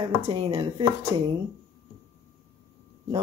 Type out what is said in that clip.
17 and a 15. No.